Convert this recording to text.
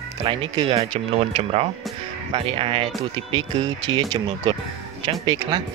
កន្លែងនេះគឺចំនួនចម្រុះបាទរីឯតួទី2គឺជាចំនួនគត់អញ្ចឹងពេលខ្លះ។